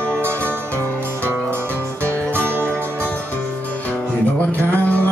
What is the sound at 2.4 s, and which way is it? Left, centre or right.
Music, right.